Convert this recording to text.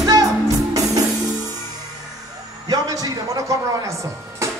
Yo, me G, them wanna come round here, so.